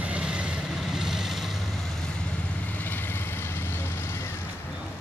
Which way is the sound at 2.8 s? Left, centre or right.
Left.